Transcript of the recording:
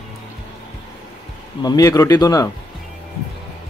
Mummy एक रोटी दो ना।